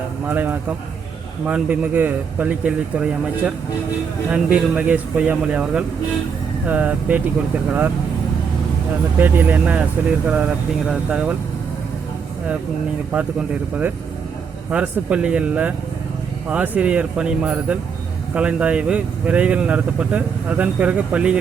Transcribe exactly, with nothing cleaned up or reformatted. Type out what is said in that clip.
மாலை வணக்கம். மாண்புமிகு பள்ளிக்கல்வித்துறை அமைச்சர் அன்பில் மகேஷ் பொய்யாமொழி அவர்கள் அஹ், பேட்டி கொடுத்திருக்கிறார். அந்த பேட்டியில் என்ன சொல்லியிருக்கிறார் அப்படிங்கிற தகவல் நீங்கள் பார்த்து கொண்டு இருப்பது. அரசு பள்ளிகளில் ஆசிரியர் பணி மாறுதல் கலந்தாய்வு விரைவில் நடத்தப்பட்டு அதன் பிறகு பள்ளிகள்.